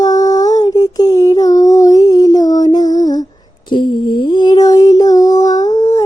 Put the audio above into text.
আর কে রইল না, কে রইল আর।